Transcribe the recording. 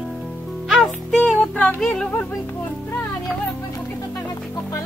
Hasta otra vez lo vuelvo a encontrar. Y ahora pues, ¿por qué está tan achicopalado?